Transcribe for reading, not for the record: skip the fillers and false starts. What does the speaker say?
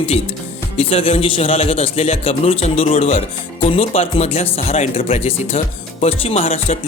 किमतीत. इचलकरंजी शहरालगत असलेल्या कबनूर चंदूर रोडवर कोन्नूर पार्कमधल्या सहारा एंटरप्राइजेस इथं पश्चिम महाराष्ट्रातली.